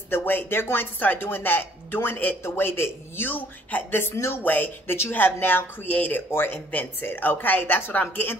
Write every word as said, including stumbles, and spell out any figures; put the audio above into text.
The way they're going to start doing that, doing it the way that you have, this new way that you have now created or invented. Okay, that's what I'm getting.